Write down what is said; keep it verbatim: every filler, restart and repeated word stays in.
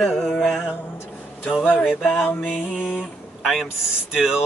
Around. Don't worry about me. I am still.